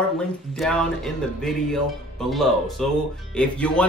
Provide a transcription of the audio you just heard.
Linked down in the video below. So if you want